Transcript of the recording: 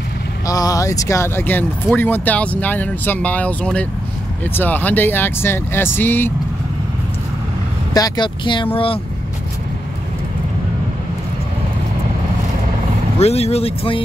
It's got, again, 41,900 some miles on it. It's a Hyundai Accent SE. Backup camera. Really, really clean.